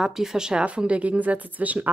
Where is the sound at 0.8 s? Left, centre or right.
Right.